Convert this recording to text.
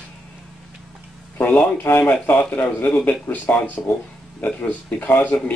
For a long time I thought that I was a little bit responsible, that it was because of me.